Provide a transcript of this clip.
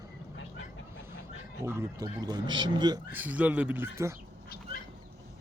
O grup da buradaymış. Şimdi sizlerle birlikte.